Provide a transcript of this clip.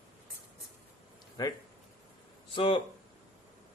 Right? So